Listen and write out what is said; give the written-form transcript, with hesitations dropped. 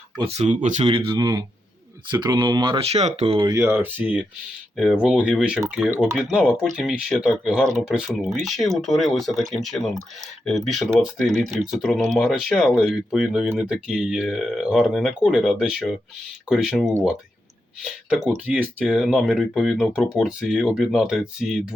Оцю рідину цитронового магарача, то я всі вологі вичавки об'єднав, а потім їх ще так гарно присунув. І ще утворилося таким чином більше 20 літрів цитронового магарача, але відповідно він не такий гарний на колір, а дещо коричневуватий. Так от, є намір відповідно в пропорції об'єднати ці